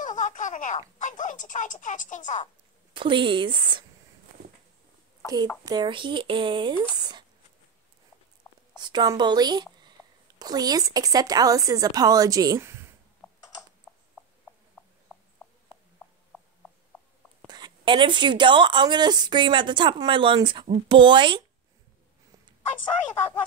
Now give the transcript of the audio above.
A lot calmer now. I'm going to try to patch things up. Please. Okay, there he is. Stromboli, please accept Alice's apology. And if you don't, I'm gonna scream at the top of my lungs, boy. I'm sorry about what